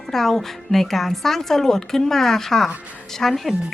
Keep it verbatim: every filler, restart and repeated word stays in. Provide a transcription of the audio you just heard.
เราในการสร้างจรวดขึ้นมาค่ะ ฉันเห็น